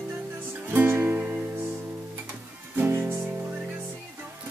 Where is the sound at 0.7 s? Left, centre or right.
Right.